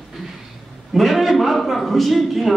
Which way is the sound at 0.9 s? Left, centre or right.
Centre.